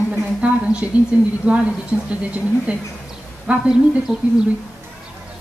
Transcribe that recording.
Complementar în ședințe individuale de 15 minute va permite copilului.